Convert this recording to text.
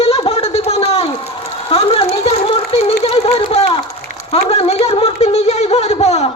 Vote দিব নাই। আমরা নিজের মূর্তি নিজেই ধরব, আমরা নিজের মূর্তি নিজেই ধরব।